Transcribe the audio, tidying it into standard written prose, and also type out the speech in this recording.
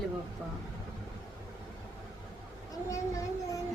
Bappa.